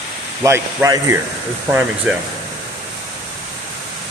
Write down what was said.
Like right here, this prime example.